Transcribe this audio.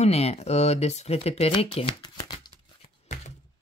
De suflete pereche.